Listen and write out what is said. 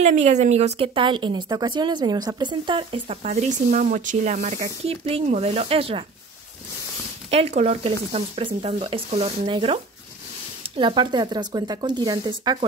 Hola amigas y amigos, ¿qué tal? En esta ocasión les venimos a presentar esta padrísima mochila marca Kipling modelo Ezra. El color que les estamos presentando es color negro. La parte de atrás cuenta con tirantes a